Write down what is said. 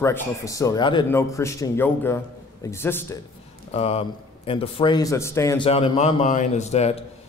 Correctional facility. I didn't know Christian yoga existed. And the phrase that stands out in my mind is that